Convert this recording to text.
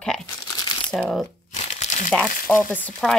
Okay, so that's all the surprise.